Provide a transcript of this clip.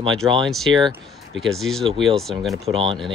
My drawings here, because these are the wheels that I'm going to put on, and